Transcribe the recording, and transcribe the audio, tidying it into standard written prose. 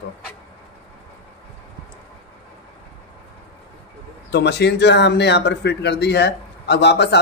तो मशीन जो है हमने यहाँ पर फिट कर दी है। अब वापस।